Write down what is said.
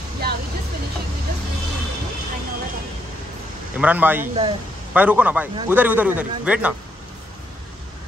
Yeah, we just finishing. We just finished the interview and now we're coming. Imran भाई, भाई रुको ना भाई, उधर ही, उधर ही, उधर ही, वेट ना.